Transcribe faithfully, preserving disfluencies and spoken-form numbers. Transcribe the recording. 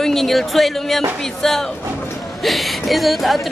En el suelo me han pisado. Esos.